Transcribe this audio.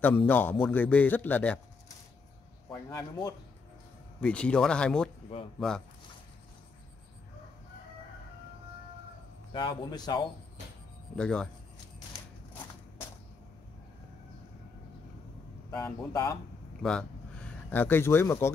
Tầm nhỏ một người bê rất là đẹp. Hoành 21. Vị trí đó là 21. Vâng. Vâng. Cao 46. Được rồi. Tàn 48. Vâng. Cây chuối mà có.